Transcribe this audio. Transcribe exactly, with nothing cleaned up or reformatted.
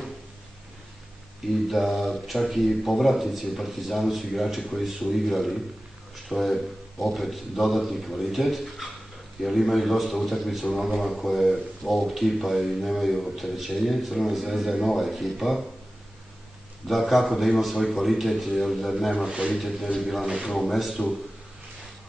I da čak i povratnici u Partizanu su igrači koji su igrali, što je opet dodatni kvalitet, jer imaju dosta utakmica u nogama koje ovog tipa i nemaju opterećenje. Crvena zvezda je nova ekipa, da kako da ima svoj kvalitet, jer da nema kvalitet ne bi bila na prvom mestu.